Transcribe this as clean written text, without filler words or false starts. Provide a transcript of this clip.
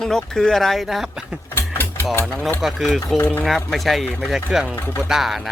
นกคืออะไรนะครับ ก็น้องนกก็คือโครงนะครับไม่ใช่เครื่องคูโบต้านะ